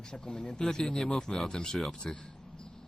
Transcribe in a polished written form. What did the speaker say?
Lepiej nie mówmy o tym przy obcych.